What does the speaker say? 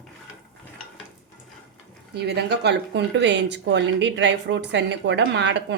ఈ విధంగా కలుపుకుంటూ వేయించుకోవాలండి. డ్రై ఫ్రూట్స్ అన్నీ కూడా మాడకుండా.